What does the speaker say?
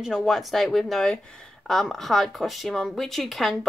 Original white state with no hard costume on, which you can